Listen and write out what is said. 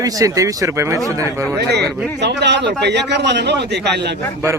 2300 2300 रुपये मध्ये सुद्धा नाही बरोबर बरोबर. 14,000 रुपये एकर झाला ना, ते काय लागत. बरोबर.